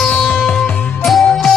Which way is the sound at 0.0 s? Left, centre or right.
Centre.